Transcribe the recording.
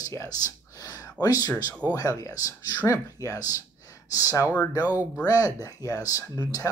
Yes. Oysters, oh hell yes. Shrimp, yes. Sourdough bread, yes.